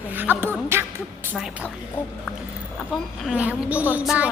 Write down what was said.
അപ്പം ഇപ്പോൾ കുറച്ച്.